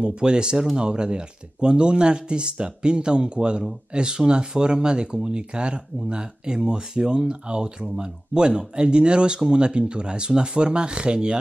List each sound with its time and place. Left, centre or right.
0.0 s speech: right